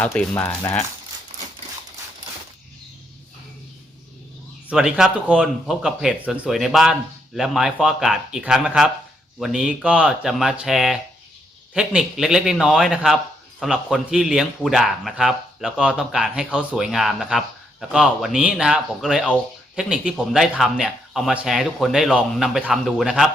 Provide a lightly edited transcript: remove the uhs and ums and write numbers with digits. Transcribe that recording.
ตื่นมานะฮะ สวัสดีครับทุกคนพบกับเพจสวนสวยในบ้านและไม้ฟอกอากาศอีกครั้งนะครับ วันนี้ก็จะมาแชร์ เทคนิคเล็กๆน้อยๆนะครับสำหรับคนที่เลี้ยงพลูด่างนะครับ แล้วก็ต้องการให้เขาสวยงามนะครับ แล้วก็วันนี้นะฮะผมก็เลยเอาเทคนิคที่ผมได้ทำเนี่ยเอามาแชร์ให้ทุกคนได้ลองนำไปทำดูนะครับ